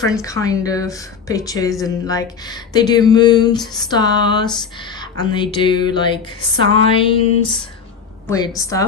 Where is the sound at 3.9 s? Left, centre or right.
Centre.